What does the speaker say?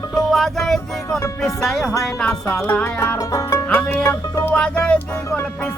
একটু আগে দ্বিগুণ পিছাই হয় না চলায় আর, আমি একটু আগে দ্বিগুণ।